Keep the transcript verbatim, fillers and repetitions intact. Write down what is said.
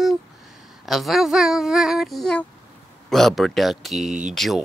Rubber Ducky George.